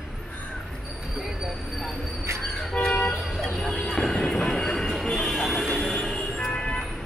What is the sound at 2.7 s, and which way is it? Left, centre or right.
Speech, left.